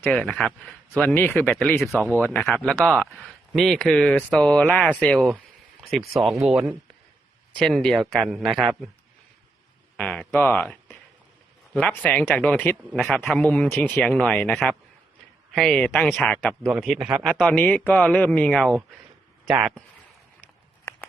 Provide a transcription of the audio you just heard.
เจอร์นะครับ ส่วนนี้คือแบตเตอรี่ 12 โวลต์นะครับ แล้วก็นี่คือโซลาร์เซลล์ 12 โวลต์ เช่นเดียวกันนะครับ ก็ รับแสงจากดวงอาทิตย์นะครับทำมุมเฉียงๆหน่อยนะครับ ให้ตั้งฉากกับดวงอาทิตย์นะครับตอนนี้ก็เริ่มมีเงา จาก